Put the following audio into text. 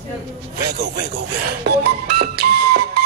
Wiggle, wiggle, wiggle.